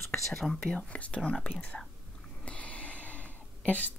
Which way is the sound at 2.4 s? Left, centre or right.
Left.